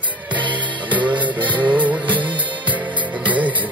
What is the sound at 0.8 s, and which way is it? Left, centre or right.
Music, right.